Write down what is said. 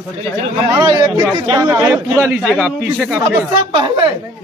हमारा एक ही चीज कहना है, पूरा लीजिएगा पीछे का। सबसे पहले।